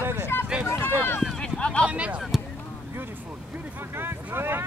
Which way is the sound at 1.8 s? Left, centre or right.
Right.